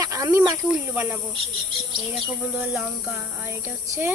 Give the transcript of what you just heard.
আমি মাকে উল্লু বানাবো। এই দেখো বন্ধুরা লঙ্কা, আর এটা হচ্ছে।